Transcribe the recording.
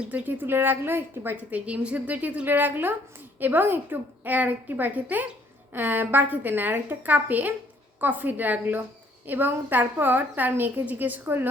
শুদ্ধটি তুলে রাখলো, একটি বাটিতে ডিম শুদ্ধটি তুলে রাখলো এবং আর একটি বাটিতে, বাটিতে না, আর একটা কাপে কফি রাখলো এবং তারপর তার মেয়েকে জিজ্ঞেস করলো।